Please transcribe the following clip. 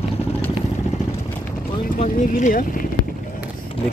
Pancingnya gini ya.